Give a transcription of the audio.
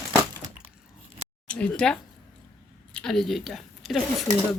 এটা আর এই যে এটা, এটা খুব সুন্দর।